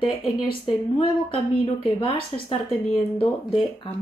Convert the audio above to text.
En este nuevo camino que vas a estar teniendo de amor.